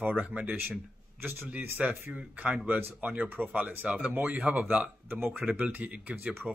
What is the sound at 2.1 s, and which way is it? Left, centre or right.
Speech, right.